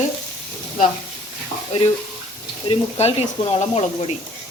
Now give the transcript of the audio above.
ഇതാ ഒരു 3/4 ടീസ്പൂണോളം മുളക് പൊടി.